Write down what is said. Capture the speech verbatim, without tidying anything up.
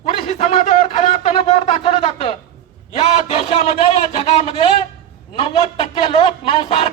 कुरेशी समाजावर खऱ्या अर्थानं बोट दाखवलं जातं. या देशामध्ये, या जगामध्ये नव्वद टक्के लोक मांसाहार.